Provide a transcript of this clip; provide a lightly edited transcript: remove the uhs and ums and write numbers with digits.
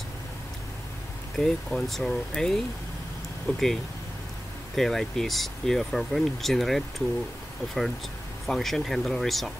Okay, Control A. Okay, like this. You overrun generate to over function handle result.